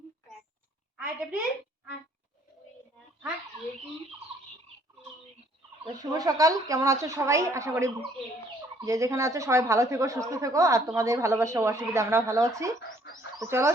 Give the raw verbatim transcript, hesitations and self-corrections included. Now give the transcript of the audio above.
আয় টেপরি, আয় আয়। তো শুভ সকাল, কেমন আছো সবাই? আশা করি যে যেখানে আছো সবাই ভালো থেকো, সুস্থ থেকো। আর তোমাদের ভালোবাসা ও অসুবিধা আমরাও ভালো আছি। তো চলো।